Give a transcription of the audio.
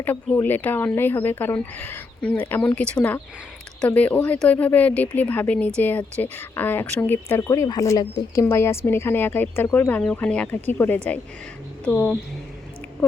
এটা ভুল, এটা অন্যায় হবে, কারণ এমন কিছু না। তবে ও হয়তো ওইভাবে ডিপলি ভাবেনি যে হচ্ছে একসঙ্গে ইফতার করি ভালো লাগবে, কিংবা ইয়াসমিন এখানে একা ইফতার করবে, আমি ওখানে একা কী করে যাই। তো।